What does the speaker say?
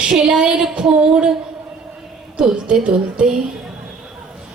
সেলাইয়ের ফোঁড় তুলতে তুলতে।